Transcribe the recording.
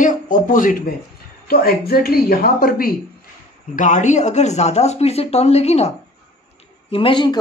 Opposite में। तो exactly यहाँ पर भी गाड़ी अगर ज़्यादा स्पीड से टर्न लेगी ना, इमेजिन।